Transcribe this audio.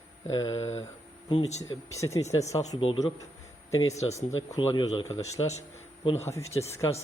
Bunun için, pipetin içine saf su doldurup deney sırasında kullanıyoruz arkadaşlar. Bunu hafifçe sıkarsanız